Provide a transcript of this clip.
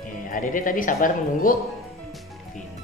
Adede tadi sabar menunggu.